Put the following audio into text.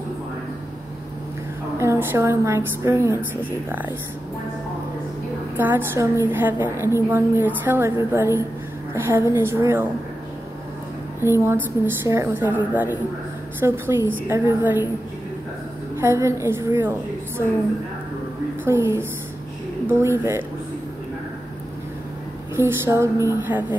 And I'm showing my experience with you guys. God showed me heaven, and He wanted me to tell everybody that heaven is real. And He wants me to share it with everybody. So please, everybody, heaven is real. So please believe it. He showed me heaven.